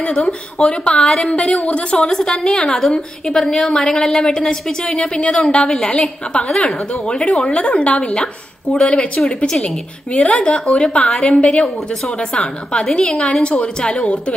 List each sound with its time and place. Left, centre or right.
0.0 s a woman's voice: left